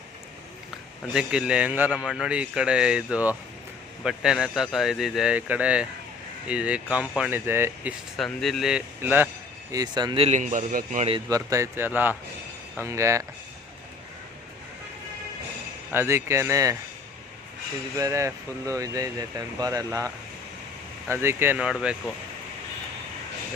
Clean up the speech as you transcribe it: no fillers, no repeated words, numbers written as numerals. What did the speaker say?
ಅದಕ್ಕೆ ಇಲ್ಲಿ ಹೆಂಗಾರ ಮಾಡಿ ನೋಡಿ. ಈ ಕಡೆ ಇದು ಬಟ್ಟೆ ನೇತಾಕ ಇದಿದೆ, ಈ ಕಡೆ ಇದು ಕಾಂಪೌಂಡ್ ಇದೆ. ಇಷ್ಟು ಸಂದಿಲಿ ಇಲ್ಲ, ಈ ಸಂದಿಲಿ ಹಿಂಗೆ ಬರ್ಬೇಕು ನೋಡಿ. ಇದು ಬರ್ತೈತೆ ಅಲ್ಲ ಹಂಗೆ. ಅದಕ್ಕೇನೆ ಇದು ಬೇರೆ ಫುಲ್ಲು ಇದೇ ಇದೆ ಟೆಂಪರ್ ಎಲ್ಲ. ಅದಕ್ಕೆ ನೋಡಬೇಕು.